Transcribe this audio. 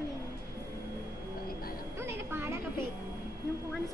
Tunay na pangalan o fake? Yung kung ano.